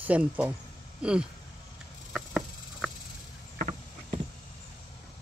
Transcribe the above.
Simple.